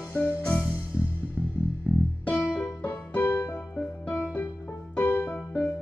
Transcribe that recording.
(no speech)